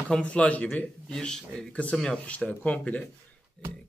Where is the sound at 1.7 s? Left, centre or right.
Left.